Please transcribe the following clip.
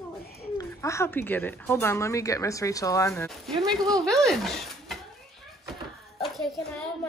I'll help you get it. Hold on, let me get Miss Rachel on it. You're gonna make a little village. Okay, can I have my